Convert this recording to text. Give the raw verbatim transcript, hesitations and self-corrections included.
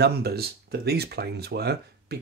Numbers that these planes were.